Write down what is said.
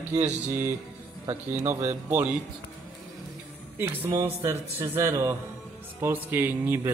Jeździ taki nowy bolid X-Monster 3.0 z polskiej niby.